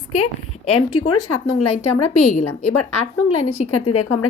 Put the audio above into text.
MT করে 7 নং লাইনটা আমরা পেয়ে গেলাম। এবার 8 নং লাইনের শিক্ষার্থী দেখো আমরা।